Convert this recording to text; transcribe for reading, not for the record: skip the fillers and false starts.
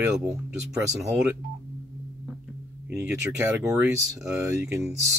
Available. Just press and hold it, and you get your categories. You can